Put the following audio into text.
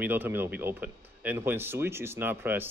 Middle terminal will be open. And when switch is not pressed,